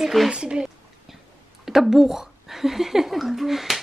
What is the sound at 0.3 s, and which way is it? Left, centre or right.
Speech, right.